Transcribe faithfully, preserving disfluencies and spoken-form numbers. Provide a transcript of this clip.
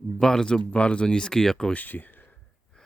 Bardzo, bardzo niskiej jakości.